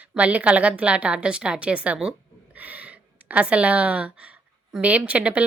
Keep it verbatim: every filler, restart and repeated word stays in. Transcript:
మళ్ళీ కలగంతలాట ఆడటం స్టార్ట్ చేసాము. అసలు మేము చిన్నపిల్ల.